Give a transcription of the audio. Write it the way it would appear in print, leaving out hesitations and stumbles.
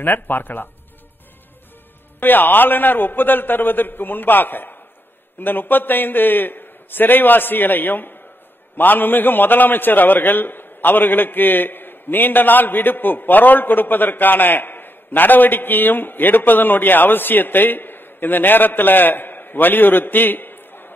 பார்க்கலாம். ஆளுநர் ஒப்புதல் தருவதற்கு முன்பாக இந்த 35 சிறைவாசிகளையும் மாண்புமிகு முதலமைச்சர் அவர்கள் அவர்களுக்கு நீண்ட நாள் விடுப்பு பரோல் கொடுப்பதற்கான நடவடிக்கையும் எடுப்பதனுடைய அவசியத்தை இந்த நேரத்தில் வலியுறுத்தி.